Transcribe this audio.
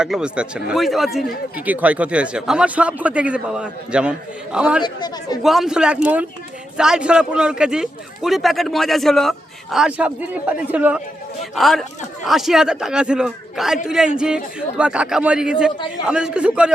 লাগলো বুঝতে পারছেন না? বুঝতে পারছি না। কি কি ক্ষয়ক্ষতি হয়েছে আপনার? আমার সব ক্ষতি গেছে বাবা। যেমন? আমার গম ছিল 1 মণ, চাল ছিল 15 কেজি, 20 প্যাকেট ময়দা ছিল, আর সব জিনিসপাতি ছিল, আর 80,000 টাকা ছিল। কাল তুলে এনেছি, তোমার কাকা মরে গেছে, আমি কিছু করে।